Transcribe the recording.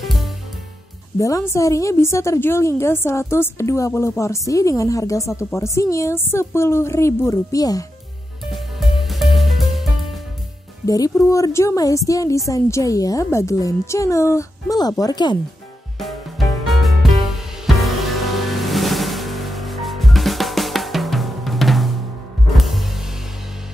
Dalam seharinya bisa terjual hingga 120 porsi dengan harga satu porsinya Rp10.000. Dari Purworejo, Maestian Sanjaya, Bagelen Channel melaporkan.